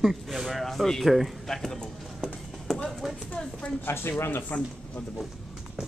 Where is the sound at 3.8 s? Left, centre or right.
Left.